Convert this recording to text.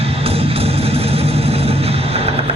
(no speech)